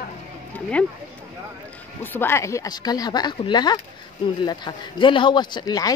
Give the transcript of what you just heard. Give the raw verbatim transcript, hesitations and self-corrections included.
تمام. بصوا بقى اهي أشكالها بقى كلها وموديلاتها. ده اللي هو العادي.